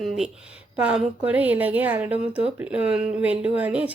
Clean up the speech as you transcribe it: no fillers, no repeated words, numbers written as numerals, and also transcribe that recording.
పాముకు కూడా ఇలాగే అనడంతో వెళ్ళు అని.